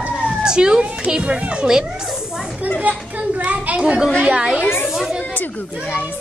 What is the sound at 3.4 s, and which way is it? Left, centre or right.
Speech, right.